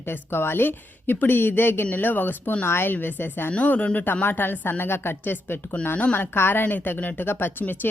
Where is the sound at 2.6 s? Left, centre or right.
Left.